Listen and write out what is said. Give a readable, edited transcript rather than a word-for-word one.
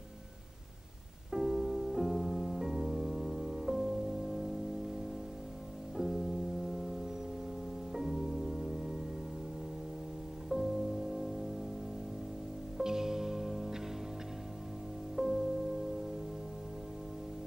(no speech)